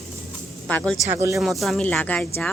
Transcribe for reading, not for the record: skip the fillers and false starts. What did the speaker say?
পাগল ছাগলের মতো আমি লাগাই, যা।